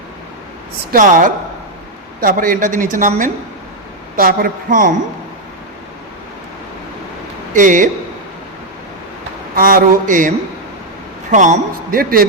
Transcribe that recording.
Star, তারপরে enter দিয়ে নিচে নামবেন, তারপরে from FROM, from দিয়ে।